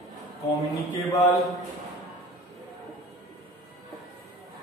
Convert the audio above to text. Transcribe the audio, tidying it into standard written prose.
Communicable.